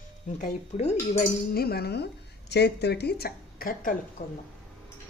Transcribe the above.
ఇంకా ఇప్పుడు ఇవన్నీ మనం చేతితోటి చక్కగా కలుపుకుందాం.